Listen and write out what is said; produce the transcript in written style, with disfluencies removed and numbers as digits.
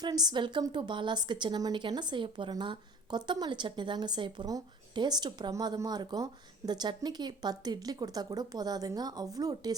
Friends, welcome to Bala's kitchen. நம்ம இன்றைக்கி என்ன செய்ய போகிறோன்னா கொத்தமல்லி சட்னி தாங்க செய்ய போகிறோம். டேஸ்ட்டு பிரமாதமாக இருக்கும். இந்த சட்னிக்கு 10 இட்லி கொடுத்தா கூட போதாதுங்க, அவ்வளோ.